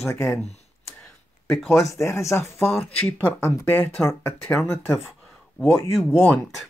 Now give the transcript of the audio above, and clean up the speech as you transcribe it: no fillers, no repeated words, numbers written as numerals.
Again, because there is a far cheaper and better alternative. What you want.